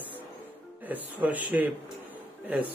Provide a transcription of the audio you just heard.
S for shape. S.